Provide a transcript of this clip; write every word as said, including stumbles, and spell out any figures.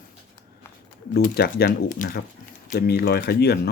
ดูจากยันอุนะครับ จะมีรอยขยื่นเนาะ